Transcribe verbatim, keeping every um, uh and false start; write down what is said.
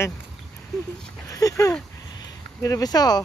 Kena besar.